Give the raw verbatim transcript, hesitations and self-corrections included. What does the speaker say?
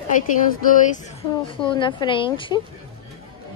Aí tem os dois frufru na frente.